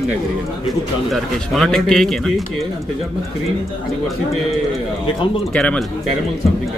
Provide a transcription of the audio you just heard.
काहीतरी आहे. हे खूप छान आहे. टर्किश, मला वाटतं केक आहे ना? केक आहे आणि त्याच्यात क्रीम आणि वरती ते हे खाऊन बघ ना. Caramel. Caramel something.